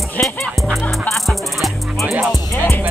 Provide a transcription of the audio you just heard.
Olha pro pé.